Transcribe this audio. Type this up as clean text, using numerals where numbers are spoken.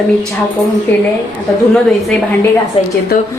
मी चहा करून पेले, आता धुणं धुवायचंय, भांडे घासायचे. तर.